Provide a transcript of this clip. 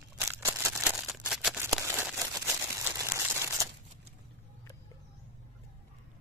(no speech)